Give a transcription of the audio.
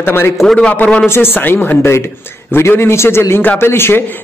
તમારે કોડ વાપરવાનો છે સાઈમ 100. વિડીયોની નીચે જે લિંક આપેલી છે.